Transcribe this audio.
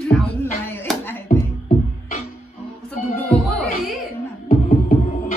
आउनु लाग्यो है, लाग्यो। कस्तो ढुकढुक भएको।